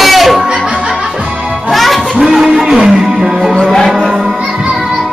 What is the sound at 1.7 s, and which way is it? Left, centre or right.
Music, centre.